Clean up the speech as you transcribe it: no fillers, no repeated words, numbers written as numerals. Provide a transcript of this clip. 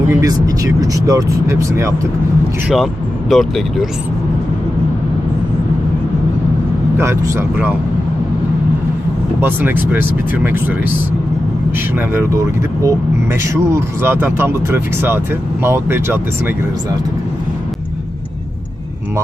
Bugün biz 2, 3, 4 hepsini yaptık. Ki şu an 4 ile gidiyoruz. Gayet güzel, bravo. Basın Ekspresi bitirmek üzereyiz. Şirinevlere doğru gidip o meşhur, zaten tam da trafik saati, Mahmut Bey Caddesi'ne gireriz artık.